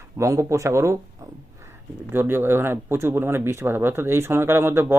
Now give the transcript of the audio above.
বঙ্গোপসাগরেও জলীয় এখানে প্রচুর পরিমাণে বৃষ্টিপাত হবে। অর্থাৎ এই সময়কালের মধ্যে।